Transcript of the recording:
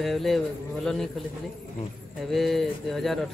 ହେଲେ ଭଲ ନାଇଁ ଖେଲିଥିଲି। ଏବେ 2018।